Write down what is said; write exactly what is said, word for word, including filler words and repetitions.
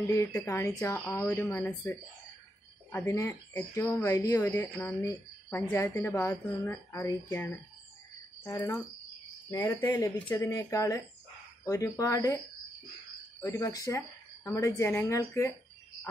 വേണ്ടിയിട്ട് കാണിച്ച ആ ഒരു മനസ്സ്, അതിന് ഏറ്റവും വലിയൊരു നന്ദി പഞ്ചായത്തിന്റെ ഭാഗത്തു നിന്ന് അറിയിക്കുകയാണ്. കാരണം നേരത്തെ ലഭിച്ചതിനേക്കാൾ ഒരുപാട് ഒരുപക്ഷെ നമ്മുടെ ജനങ്ങൾക്ക്.